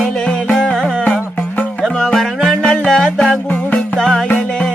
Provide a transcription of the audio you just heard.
ஏலேலோ. எம்மா வரங்க நல்லா தான் கொடுத்தாயலே.